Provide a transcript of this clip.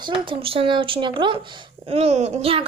Потому что она очень огромная, ну, не.